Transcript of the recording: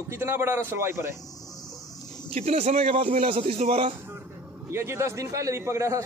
कितना बड़ा Russell viper है। कितने समय के बाद मिला सतीश दोबारा? ये जी 10 दिन पहले भी पकड़ा था।